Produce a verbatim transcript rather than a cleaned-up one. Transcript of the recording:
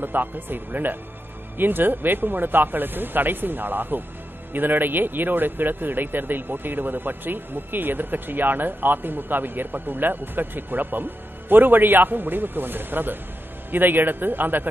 தாக்கல் செய்துள்ளனர். இன்று வேட்புமனு தாக்கலுக்கு கடைசி நாளாகும். இதனிடையே ஈரோடு கிழக்கு இடைத்தேர்தலில் போட்டியிடுவது பற்றி முக்கிய எதிர்க்கட்சியான அதிமுகவில் ஏற்பட்டுள்ள உட்கட்சி குழப்பம் ஒரு வழியாக முடிவுக்கு வந்திருக்கிறது. இதையடுத்து அந்த